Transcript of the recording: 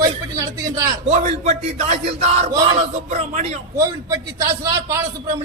Kovilpatti நடத்துகின்றார். Kovilpatti tahsildar Balasubramaniam. Kovilpatti tahsildar Balasubramaniam.